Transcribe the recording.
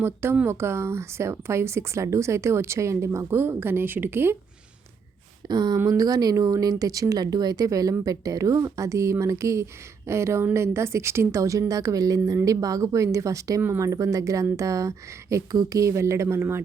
మొత్తం ఒక 5-6 లడ్డూస్ అయితే వచ్చాయండి మాకు గణేషుడికి. ముందుగా నేను తెచ్చిన లడ్డు అయితే వేలం పెట్టారు. అది మనకి అరౌండ్ ఎంత 16,000 దాకా వెళ్ళిందండి. బాగుపోయింది. ఫస్ట్ టైం మా మండపం దగ్గర అంత ఎక్కువకి వెళ్ళడం అనమాట.